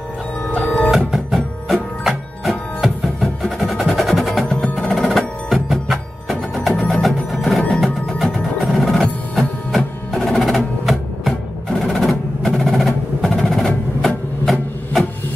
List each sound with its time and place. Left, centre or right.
0.8 s music: centre
4.7 s percussion: centre
6.8 s music: centre
11.8 s percussion: centre